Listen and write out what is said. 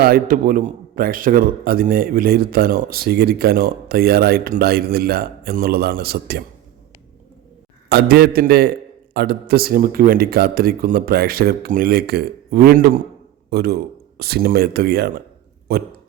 ആയിട്ട് പോലും പ്രേക്ഷകർ അതിനെ വിലയിരുത്താനോ സ്വീകരിക്കാനോ തയ്യാറായിട്ടുണ്ടായിരുന്നില്ല എന്നുള്ളതാണ് സത്യം. അദ്ദേഹത്തിന്റെ അടുത്ത സിനിമയ്ക്ക് വേണ്ടി കാത്തിരിക്കുന്ന പ്രേക്ഷകർക്ക് മുന്നിലേക്ക് വീണ്ടും ഒരു സിനിമ എത്തുകയാണ്.